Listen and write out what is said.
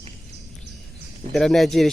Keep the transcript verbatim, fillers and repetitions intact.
Drainage.